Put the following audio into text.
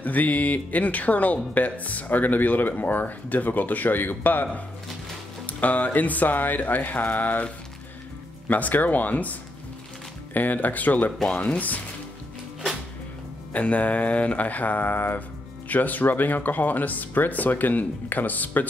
The internal bits are gonna be a little bit more difficult to show you, but inside I have mascara wands and extra lip wands. And then I have just rubbing alcohol and a spritz so I can kind of spritz.